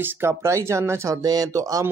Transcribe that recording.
इसका प्राइस जानना चाहते हैं तो आप।